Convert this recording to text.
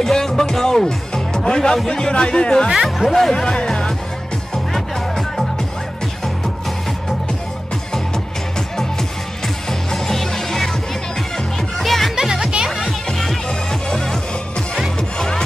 Gian bắt đầu đi vào những giây phút cuối cùng. Hả? Kêu anh tới đừng có kéo.